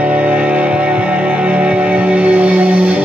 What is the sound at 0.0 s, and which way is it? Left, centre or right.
Music, right.